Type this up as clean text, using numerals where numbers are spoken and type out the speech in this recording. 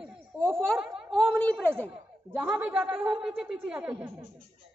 O for omnipresent, जहां भी जाते हो हम पीछे पीछे आते हैं।